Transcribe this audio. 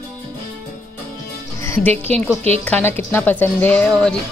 देखिए इनको केक खाना कितना पसंद है और।